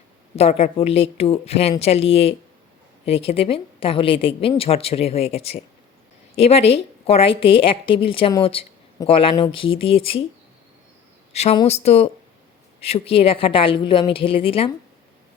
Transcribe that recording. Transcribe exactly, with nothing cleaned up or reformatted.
দরকার পড়লে একটু ফ্যান চালিয়ে রেখে দেবেন, তাহলেই দেখবেন ঝরঝরে হয়ে গেছে। এবারে কড়াইতে এক টেবিল চামচ গলানো ঘি দিয়েছি। সমস্ত শুকিয়ে রাখা ডালগুলো আমি ঢেলে দিলাম।